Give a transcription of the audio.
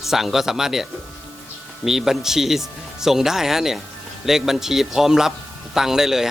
สั่งก็สามารถเนี่ย มีบัญชีส่งได้ฮะเนี่ยเลขบัญชีพร้อมรับตังค์ได้เลย